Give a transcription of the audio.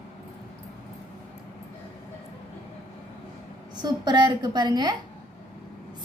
சூப்பராக இருக்குது பாருங்கள்.